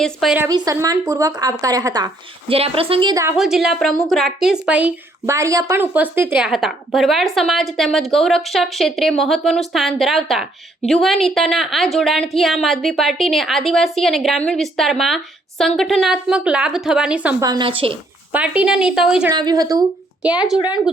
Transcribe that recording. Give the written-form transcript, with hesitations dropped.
ખેસ પહેરાવી સન્માનપૂર્વક આવકાર્યા હતા. જ્યારે આ પ્રસંગે દાહોદ જિલ્લા પ્રમુખ રાકેશભાઈ બારિયા પણ ઉપસ્થિત રહ્યા હતા. ભરવાડ સમાજ તેમજ ગૌરક્ષા ક્ષેત્રે મહત્વનું સ્થાન ધરાવતા યુવા નેતાના આ જોડાણથી આમ આદમી પાર્ટીને આદિવાસી અને ગ્રામીણ વિસ્તારમાં સંગઠનાત્મક લાભ થવાની સંભાવના છે. પાર્ટીના નેતાઓએ જણાવ્યું હતું કે આ જોડાણ